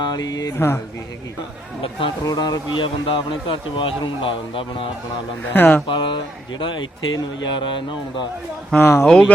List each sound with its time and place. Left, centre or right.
0.0 s speech: left
0.5 s speech: left
1.8 s a man's voice: left
2.2 s speech: left
2.7 s a man's voice: left
5.5 s speech: left
5.9 s speech: left
8.8 s speech: left
9.0 s speech: centre